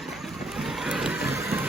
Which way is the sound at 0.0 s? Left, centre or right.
Centre.